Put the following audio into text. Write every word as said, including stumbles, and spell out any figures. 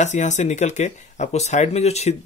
gas यहाँ से निकल के आपको साइड में जो